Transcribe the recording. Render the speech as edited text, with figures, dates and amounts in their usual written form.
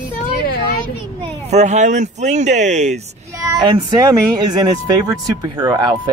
For Highland Fling Days. Yeah. And Sammy is in his favorite superhero outfit.